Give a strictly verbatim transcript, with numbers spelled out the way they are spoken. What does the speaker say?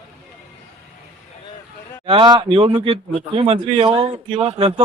या निवडणुकीत मुख्यमंत्री येवो किंवा पंत.